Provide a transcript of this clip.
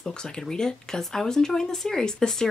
Book so I could read it because I was enjoying the series. This series.